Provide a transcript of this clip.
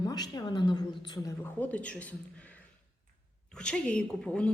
Домашня, вона на вулицю не виходить, щось. Хоча я її купувала, воно.